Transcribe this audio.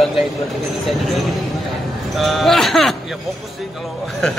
Banggain buat Indonesia juga gitu gimana ya? Ya fokus sih kalau.